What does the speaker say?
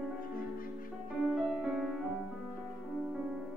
(no speech)